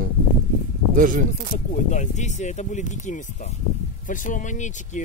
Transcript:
Даже... Смысл такой, да, здесь это были дикие места. Фальшивомонетчики.